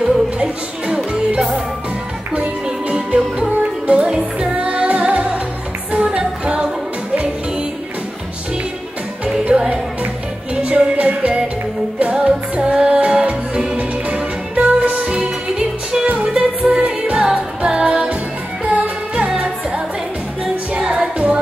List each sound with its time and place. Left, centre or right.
0.0 s music: right
2.3 s music: right
4.6 s music: right
9.5 s music: right
20.8 s music: centre